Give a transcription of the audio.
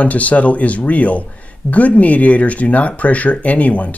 To settle is real, good mediators do not pressure anyone.